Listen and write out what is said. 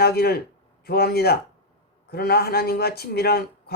좋아합니다. 그러나 하나님과 친밀한